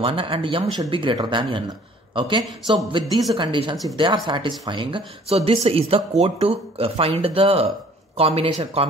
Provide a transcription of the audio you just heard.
1 and m should be greater than n. Okay, so with these conditions, if they are satisfying, so this is the code to find the combination.